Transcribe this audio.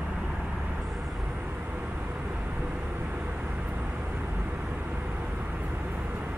(no speech)